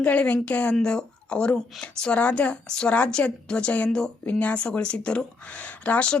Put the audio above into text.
ಪಿಂಗಳಿ ವೆಂಕಯ್ಯ ಅವರು ಸ್ವರಾಜ್ಯ ಧ್ವಜ ಎಂದು ವಿನ್ಯಾಸಗೊಳಿಸಿದ್ದರು. ರಾಷ್ಟ್ರ.